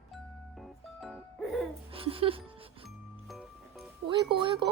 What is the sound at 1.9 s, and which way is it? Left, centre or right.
Speech, centre.